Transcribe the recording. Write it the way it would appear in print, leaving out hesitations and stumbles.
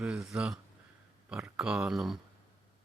За парканом.